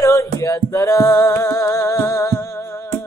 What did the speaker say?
Ya estará.